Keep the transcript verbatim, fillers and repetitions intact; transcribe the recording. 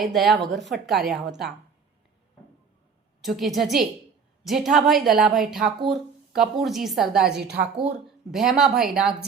દયા વગર ફટકાર્યા હતા. જોકે જજે જેઠાભાઈ દલાભાઈ ઠાકુર, કપૂરજી સરદારજી ઠાકુર, ભેમાભાઈ નાગજી.